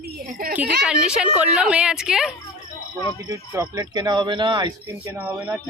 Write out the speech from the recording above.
কি কি কন্ডিশন করলো মেয়ে আজকে? কোনো কিছু চকলেট কেনা হবে না, আইসক্রিম কেনা হবে না।